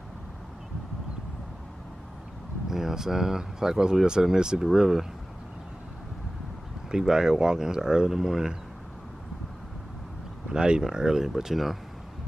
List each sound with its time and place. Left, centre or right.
2.7 s speech: centre
6.9 s speech: centre
10.5 s speech: right